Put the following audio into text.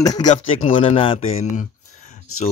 Gap check muna natin. So,